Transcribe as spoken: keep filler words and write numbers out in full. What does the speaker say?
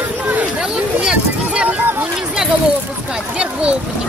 Голову нет, нельзя, ну нельзя голову опускать. Вверх голову поднимать.